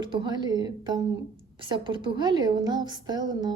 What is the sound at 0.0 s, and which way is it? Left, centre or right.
Speech, centre.